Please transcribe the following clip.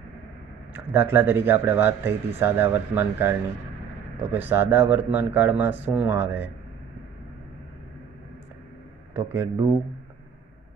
દાખલા તરીકે આપણે વાત થઈ હતી સાદા વર્તમાન કાળની, તો કે સાદા વર્તમાન કાળમાં શું આવે? તો કે ડુ.